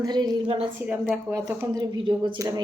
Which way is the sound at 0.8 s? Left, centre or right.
Right.